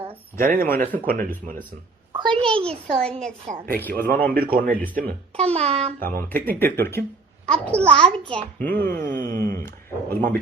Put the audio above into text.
Canini mi oynasın, Cornelius mu oynasın? Cornelius oynasın. Peki o zaman 11 Cornelius değil mi? Tamam. Tamam. Teknik direktör kim? Abdullah Avcı. O zaman bir